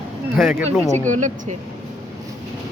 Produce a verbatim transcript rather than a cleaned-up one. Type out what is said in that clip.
હે, કેટલું મોંઘું? અલગ છે.